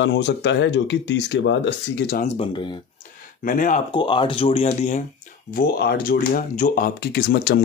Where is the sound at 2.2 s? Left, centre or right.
Left.